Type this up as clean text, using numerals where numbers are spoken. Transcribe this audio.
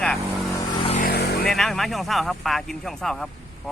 ผมแนะนำให้มาช่วงเช้าครับปลากินช่วงเช้าครับ